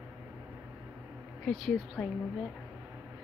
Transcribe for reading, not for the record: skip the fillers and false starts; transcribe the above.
Because she was playing with it.